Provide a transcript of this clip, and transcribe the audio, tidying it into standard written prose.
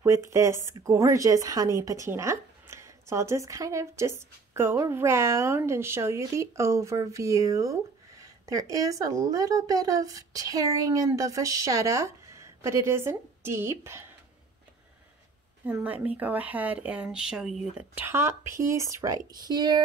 With this gorgeous honey patina. So I'll just kind of just go around and show you the overview. There is a little bit of tearing in the vachetta, but it isn't deep. And let me go ahead and show you the top piece right here.